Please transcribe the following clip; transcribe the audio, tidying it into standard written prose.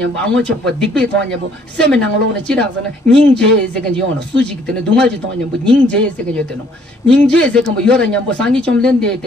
ཉམ་པོ་ཨ་ངོ་ཆོག་པ་སྡིག་པའི་མཐོང་ཉམ་པོ་སེམས་ནང་ལོགས་ནས་ཅི་རག་ཟེར་ན་སྙིང་རྗེ་ཟེར་མཁན་ཅིག་ཡོང་ནོག། སུ་ཞིག་དེ་ནི་སྡུག་བསྔལ་ཅིག་མཐོང་ཉམ་པོ་སྙིང་རྗེ་ཟེར་མཁན་ཡོད་དེ་ནོག། སྙིང་རྗེ་ཟེར་མཁན་པོ་ཡོད་ད་ཉམ་པོ་སངས་རྒྱས་བཅོམ་ལྡན་འདས།